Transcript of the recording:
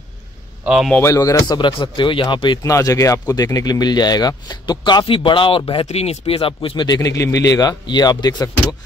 Mobile वगैरह सब रख सकते हो। यहाँ पे इतना जगह आपको देखने के लिए मिल जाएगा। तो काफ़ी बड़ा और बेहतरीन स्पेस आपको इसमें देखने के लिए मिलेगा, ये आप देख सकते हो।